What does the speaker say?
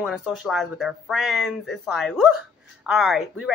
Want to socialize with their friends. It's like, whoo. All right, we ready.